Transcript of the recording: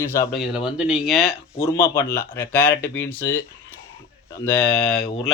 சாப்பிடுங்க. இதில் வந்து நீங்கள் குருமா பண்ணலாம். கேரட்டு, பீன்ஸு, அந்த உருளை.